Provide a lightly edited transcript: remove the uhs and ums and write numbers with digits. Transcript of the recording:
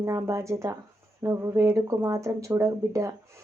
నా బాధ్యత. నువ్వు వేడుక మాత్రం చూడకు బిడ్డా.